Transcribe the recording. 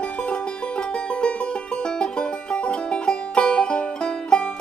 (no speech)